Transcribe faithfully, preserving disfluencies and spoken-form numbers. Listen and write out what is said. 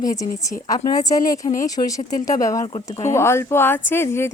ভেজে নিচ্ছি। আপনারা চাইলে এখানে সরিষার তেলটা ব্যবহার করতে পারেন। খুব অল্প আছে, ধীরে।